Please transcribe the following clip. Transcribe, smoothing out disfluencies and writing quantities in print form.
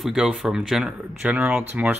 If we go from general to more